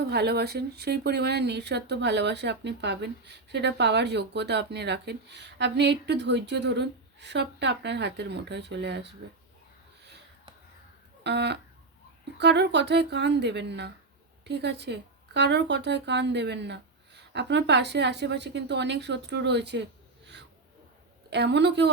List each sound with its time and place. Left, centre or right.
0.1 s speech: right
11.2 s speech: right
21.2 s a woman's voice: right